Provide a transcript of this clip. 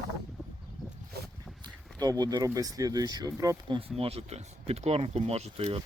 Хто буде робити слідуючу обробку, можете підкормку, можете його.